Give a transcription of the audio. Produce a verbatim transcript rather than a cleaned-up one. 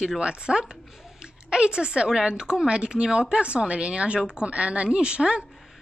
الواتساب. اي تساؤل عندكم، هذيك numéro personnel، يعني غنجاوبكم أنا نيشان.